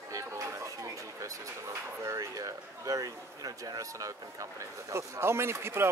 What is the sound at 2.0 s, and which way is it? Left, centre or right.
Speech, right.